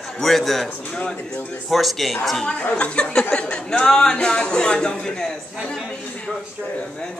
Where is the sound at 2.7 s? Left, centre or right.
Left.